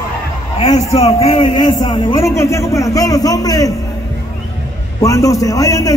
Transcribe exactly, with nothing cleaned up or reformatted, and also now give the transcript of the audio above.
Eso, qué belleza. Le voy a dar un consejo para todos los hombres. Cuando se vayan del